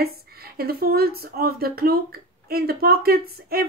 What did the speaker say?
In the folds of the cloak, in the pockets,